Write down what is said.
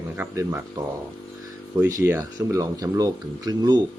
นะครับเดนมาร์กต่อ โครเอเชีย ซึ่งเป็นรองแชมป์โลกถึงครึ่งลูก